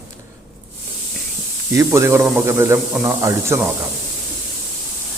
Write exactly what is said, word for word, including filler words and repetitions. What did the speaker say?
ഈ പൊതി കൂടെ നമുക്ക് എന്തെങ്കിലും ഒന്ന് അഴിച്ചു നോക്കാം.